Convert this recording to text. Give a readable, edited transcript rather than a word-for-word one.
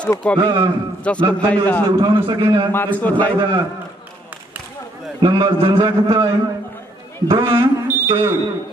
कमी जसको फाइदा उठाउन सकेन। माछकोटलाई। नम्बर जनजागृतलाई 2-1।